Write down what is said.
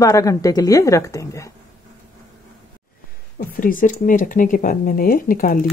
12 घंटे के लिए रख देंगे। फ्रीज़र में रखने के बाद मैंने ये निकाल लिया।